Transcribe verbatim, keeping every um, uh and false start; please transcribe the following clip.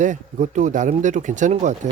이것도 나름대로 괜찮은 것 같아요.